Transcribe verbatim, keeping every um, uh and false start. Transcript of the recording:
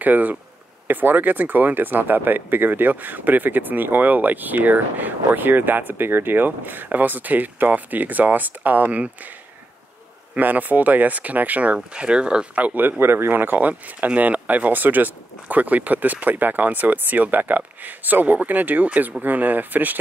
Because if water gets in coolant, it's not that big of a deal, but if it gets in the oil, like here or here, that's a bigger deal. I've also taped off the exhaust um, manifold, I guess, connection or header or outlet, whatever you want to call it. And then I've also just quickly put this plate back on so it's sealed back up. So what we're gonna do is we're gonna finish